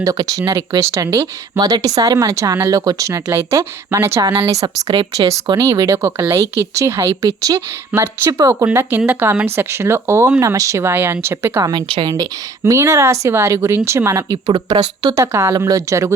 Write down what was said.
ఒక చిన్న రిక్వెస్ట్ అండి. మొదటిసారి మన ఛానల్లోకి వచ్చినట్లయితే మన ఛానల్ని సబ్స్క్రైబ్ చేసుకొని ఈ వీడియోకి ఒక లైక్ ఇచ్చి హైప్ ఇచ్చి మర్చిపోకుండా కింద కామెంట్ సెక్షన్లో ఓం నమ శివాయ అని చెప్పి కామెంట్ చేయండి. మీనరాశి వారి గురించి మనం ఇప్పుడు ప్రస్తుత కాలంలో